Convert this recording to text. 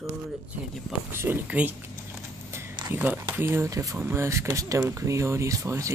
So let's see the box really quick. We got Kre-O, Transformers, custom Kre-O, these 4.